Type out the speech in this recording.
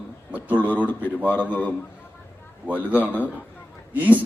മറ്റുള്ളവരോട് പെരുമാറുന്നതും വലുതാണ്. ഈ.